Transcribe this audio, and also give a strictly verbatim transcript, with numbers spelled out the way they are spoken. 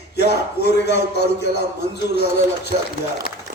या कोरेगाव तालुक्याला मंजूर झालं, लक्षात घ्या.